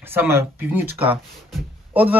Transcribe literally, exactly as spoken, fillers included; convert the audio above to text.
Sama piwniczka od